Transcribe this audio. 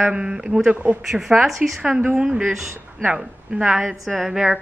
Ik moet ook observaties gaan doen. Dus nou, na het werk.